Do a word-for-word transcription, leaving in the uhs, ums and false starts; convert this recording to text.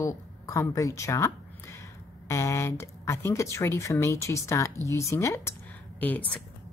Kombucha, and I think it's ready for me to start using it. It's